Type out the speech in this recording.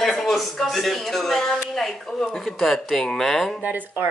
Disgusting. Eso me da a mí like, oh. Look at that thing, man. That is art.